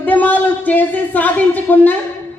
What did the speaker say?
ఉద్యమాలు చేసి సాధించుకున్న.